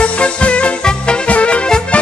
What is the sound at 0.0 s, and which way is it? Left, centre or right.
Music, left.